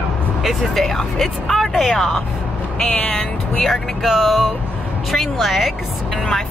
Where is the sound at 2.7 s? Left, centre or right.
Centre.